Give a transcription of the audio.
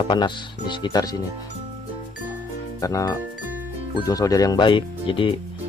Panas di sekitar sini karena ujung solder yang baik, jadi.